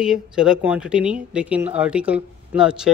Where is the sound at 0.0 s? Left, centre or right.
Centre.